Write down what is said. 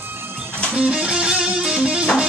(no speech)